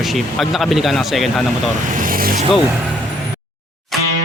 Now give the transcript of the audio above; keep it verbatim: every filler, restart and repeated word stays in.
Pag nakabili ka ng second hand na motor. Let's go!